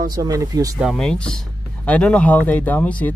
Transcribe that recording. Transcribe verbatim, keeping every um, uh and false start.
So many fuse damage. I don't know how they damage it.